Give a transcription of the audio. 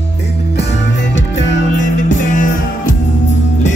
Let me down, let me down, let me down.